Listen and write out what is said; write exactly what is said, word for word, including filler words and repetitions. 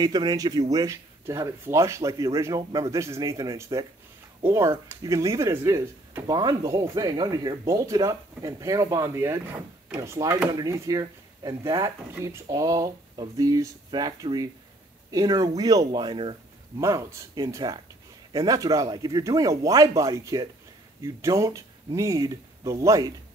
Eighth of an inch if you wish to have it flush like the original. Remember, this is an eighth of an inch thick. Or you can leave it as it is, bond the whole thing under here, bolt it up and panel bond the edge, you know, slide it underneath here, and that keeps all of these factory inner wheel liner mounts intact. And that's what I like. If you're doing a wide body kit, you don't need the light.